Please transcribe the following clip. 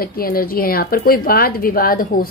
की एनर्जी है यहाँ पर, कोई वाद विवाद हो।